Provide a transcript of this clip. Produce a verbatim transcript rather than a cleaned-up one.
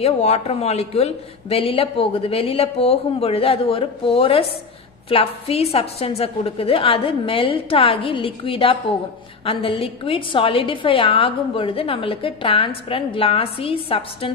Water molecule வெளியில போகுது. வெளியில போகும் பொழுது அது ஒரு போரஸ் ஃப்ளஃபி சப்ஸ்டன்ஸை கொடுக்குது. அது மெல்ட் ஆகி லிக்விடா போகும். அந்த லிக்விட் சாலிடிஃபை ஆகும் பொழுது நம்மளுக்கு டிரான்ஸ்பரண்ட் கிளாசி சப்ஸ்டன்ஸ்.